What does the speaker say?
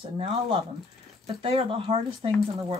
And now I love them. But they are the hardest things in the world.